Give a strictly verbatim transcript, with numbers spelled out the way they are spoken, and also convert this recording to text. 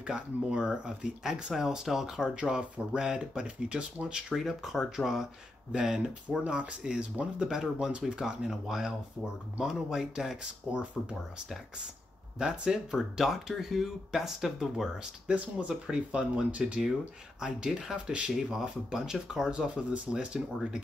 Gotten more of the exile style card draw for red, but if you just want straight up card draw, then Four Knocks is one of the better ones we've gotten in a while for mono white decks or for Boros decks. That's it for Doctor Who Best of the Worst. This one was a pretty fun one to do. I did have to shave off a bunch of cards off of this list in order to